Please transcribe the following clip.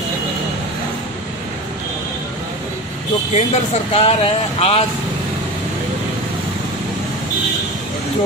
जो केंद्र सरकार है आज जो।